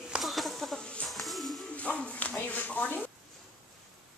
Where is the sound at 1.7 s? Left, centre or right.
Left.